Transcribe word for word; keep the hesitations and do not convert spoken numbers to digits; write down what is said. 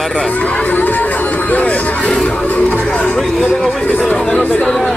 Barra.